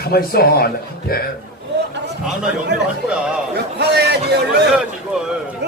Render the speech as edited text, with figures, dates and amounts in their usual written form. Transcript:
가만히 있어. 나 할게. 아, 나 연명할 거야. 역할해야지, 얼른. 해야지, 이걸.